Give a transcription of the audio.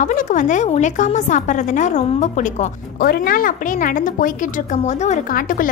அவனுக்கு வந்து உழைக்காம சாப்பிட்றதுனா ரொம்ப பிடிக்கும். ஒரு நாள் அப்படியே நடந்து போய்கிட்டு இருக்கும் போது ஒரு காட்டுக்குள்ளே